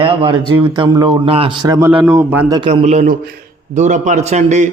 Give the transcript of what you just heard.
వారి జీవితంలో ఉన్న శ్రమలను, బంధకములను దూరపరచండి.